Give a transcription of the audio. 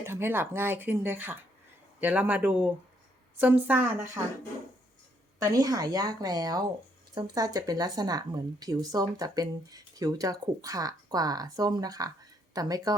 ทำให้หลับง่ายขึ้นด้วยค่ะ เดี๋ยวเรามาดู ส้มซ่านะคะ ตอนนี้หายากแล้ว ส้มซ่าจะเป็นลักษณะเหมือนผิวส้ม แต่เป็นผิวจะขรุขระกว่าส้มนะคะ แต่ไม่ก็